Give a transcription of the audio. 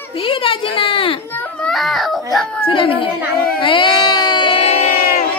Tidak ji, Nak. Sudah mi.